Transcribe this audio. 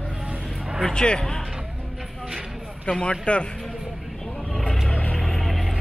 मिर्चे, टमाटर।